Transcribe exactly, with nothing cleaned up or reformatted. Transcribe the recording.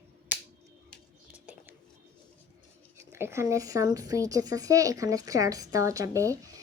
এখানে সাম সুইচেস আছে, এখানে চার্জ দেওয়া যাবে।